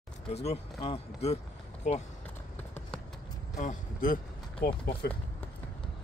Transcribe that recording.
Let's go. 1, 2, 3. 1, 2, 3. Parfait.